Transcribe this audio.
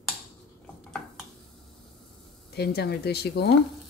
된장을 넣으시고.